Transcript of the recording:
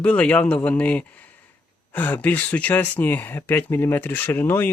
Явно вони більш сучасні, 5 мм шириною.